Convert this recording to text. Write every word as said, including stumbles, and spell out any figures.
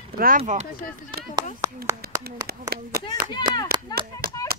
Brawo. Kasia, jesteś gotowa? Sylwia!